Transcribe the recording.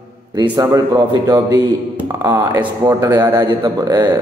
Reasonable profit of the exporter, ആ രാജ്യത്തെ.